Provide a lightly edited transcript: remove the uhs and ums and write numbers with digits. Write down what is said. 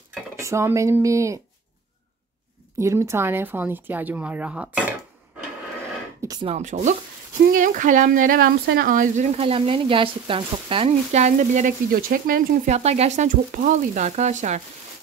Şu an benim bir 20 tane falan ihtiyacım var rahat. İkisini almış olduk. Şimdi gelelim kalemlere. Ben bu sene A101'in kalemlerini gerçekten çok beğendim. İlk geldiğinde bilerek video çekmedim. Çünkü fiyatlar gerçekten çok pahalıydı arkadaşlar.